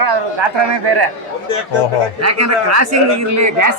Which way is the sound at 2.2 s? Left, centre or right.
Right.